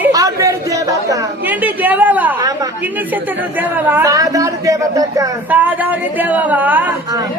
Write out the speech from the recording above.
அவர் பேரு தேவாக்கா. ஏண்டி தேவாவா? ஆமா. இன்னும் செத்துட்டு தேவாவா? சாதாரண தேவதாக்கா. சாதாரண தேவாவா?